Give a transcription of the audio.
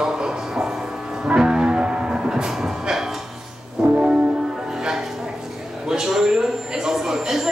Which one are we doing? This is